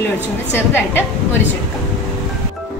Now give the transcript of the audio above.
ഒഴിച്ചൊന്ന് ചെറുതായിട്ട് മുരിച്ചെടുക്കാം.